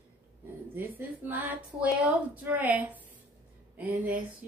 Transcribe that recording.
And this is my 12 dress. And as you